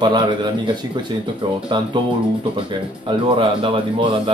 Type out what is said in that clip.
Parlare dell'Amiga 500 che ho tanto voluto, perché allora andava di moda andare.